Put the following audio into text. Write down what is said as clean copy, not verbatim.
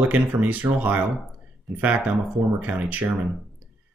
Republican from Eastern Ohio. In fact, I'm a former county chairman.